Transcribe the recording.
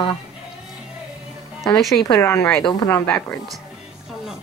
Now make sure you put it on right. Don't put it on backwards. I'm not.